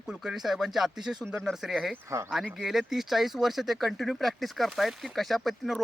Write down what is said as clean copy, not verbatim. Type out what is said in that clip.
कुलकर्णी साहेबांची अतिशय सुंदर नर्सरी आहे आणि गेले 30-40 वर्ष ते कंटिन्यू प्रॅक्टिस करतायत की कशा पद्धतीने.